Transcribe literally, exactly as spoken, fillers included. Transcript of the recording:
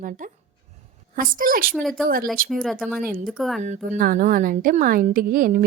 అనమాట. అష్టలక్ష్ములతో వరలక్ష్మి వ్రతం అని ఎందుకు అంటున్నాను అని అంటే, మా ఇంటికి ఎనిమిది.